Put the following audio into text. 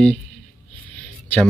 Jam.